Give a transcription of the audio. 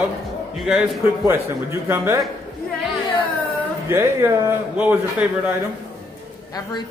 You guys, quick question. Would you come back? Yeah. Yeah. What was your favorite item? Everything.